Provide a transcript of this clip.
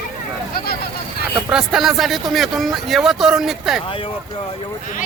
आता प्रस्थानासाठी तुम्ही इथून यवतवरून निघताय? हा, यवत.